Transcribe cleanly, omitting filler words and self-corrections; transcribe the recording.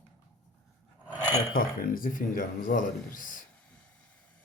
Ve kahvemizi fincanımıza alabiliriz.